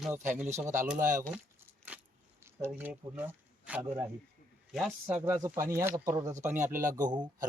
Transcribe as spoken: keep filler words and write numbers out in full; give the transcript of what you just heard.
फॅमिलीसोबत आलेलो आहे आपण. तर हे पूर्ण सागर आहे. याच सागराचं पाणी, याच पर्वताचं पाणी आपल्याला गहू.